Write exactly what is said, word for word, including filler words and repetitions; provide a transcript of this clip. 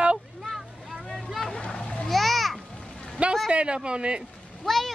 No. Yeah. Don't stand up on it. Wait.